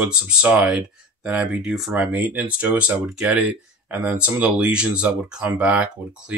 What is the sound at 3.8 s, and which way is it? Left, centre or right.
Speech, right.